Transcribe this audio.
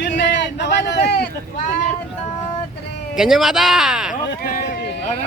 Mabalubit. One, two, three. Ganyan mata! Okay.